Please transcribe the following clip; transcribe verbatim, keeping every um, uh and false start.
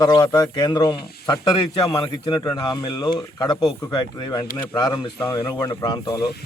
తర్వాత కేంద్రం చట్టరీత్యా మనకి ఇచ్చినటువంటి హామీల్లో కడప ఉక్కు ఫ్యాక్టరీ వెంటనే ప్రారంభిస్తాం వెనుకబడిన ప్రాంతంలో.